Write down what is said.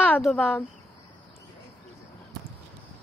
Padova.